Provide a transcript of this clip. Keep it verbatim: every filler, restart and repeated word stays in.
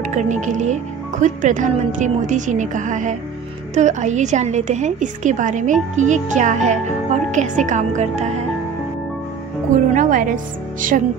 करने के लिए खुद प्रधानमंत्री मोदी जी ने कहा है। तो आइए जान लेते हैं इसके बारे में कि ये क्या है और कैसे काम करता है। Corona virus.